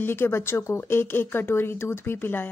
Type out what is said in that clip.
बिल्ली के बच्चों को एक एक कटोरी दूध भी पिलाया।